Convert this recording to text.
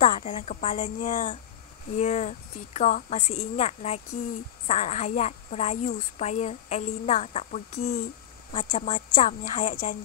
Dalam kepalanya. Ya, Fika masih ingat lagi saat Hayat merayu supaya Elina tak pergi. Macam-macam yang Hayat janji.